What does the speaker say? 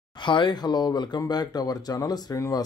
Hi, hello, welcome back to our channel Srinivas.